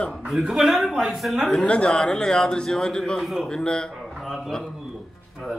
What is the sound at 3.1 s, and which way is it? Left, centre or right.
Speech, centre.